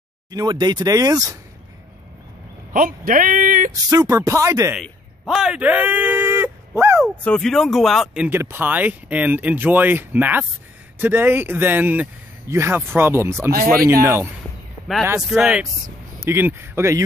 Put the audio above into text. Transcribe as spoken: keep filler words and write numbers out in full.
You know what day today is? Hump day! Super Pie Day! Pie Day! Woo! So if you don't go out and get a pie and enjoy math today, then you have problems. I'm just letting you know. Math, Math is great. Sucks. You can, okay, you.